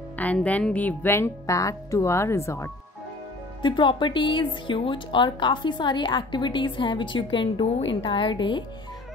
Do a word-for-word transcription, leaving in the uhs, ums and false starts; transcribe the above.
And then we went back to our resort. The property is huge और काफ़ी सारी activities हैं which you can do entire day.